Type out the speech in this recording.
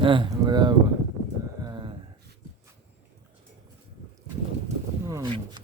Heh, bravo.